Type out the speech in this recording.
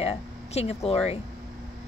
King of glory.